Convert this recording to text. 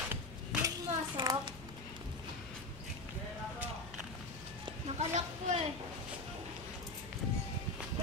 Hindi pumasok. Nakalock ko eh.